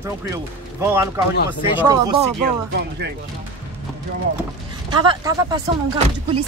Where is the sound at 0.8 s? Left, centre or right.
Centre.